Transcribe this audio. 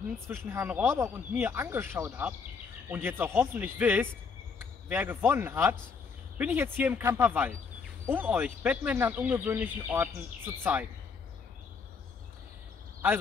Zwischen Herrn Rohrbach und mir angeschaut habt und jetzt auch hoffentlich wisst, wer gewonnen hat, bin ich jetzt hier im Kamperwald, um euch Badminton an ungewöhnlichen Orten zu zeigen. Also,